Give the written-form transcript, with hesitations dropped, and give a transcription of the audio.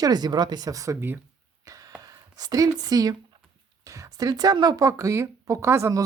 Розібратися в собі. Стрільці. Стрільцям, навпаки, показано.